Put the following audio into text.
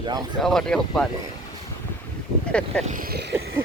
Gawat ya, Pak.